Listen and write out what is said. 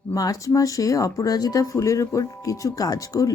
March মাসে অপরাজিতা ফুলের ওপর কিছু কাজ করলে।